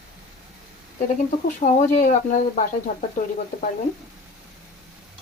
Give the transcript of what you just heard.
তো এটা কিন্তু খুব সহজে আপনারা বাসায় ঝটপট তৈরি করতে পারবেন।